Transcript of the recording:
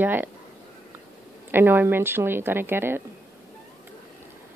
Yet. I know I'm eventually gonna get it.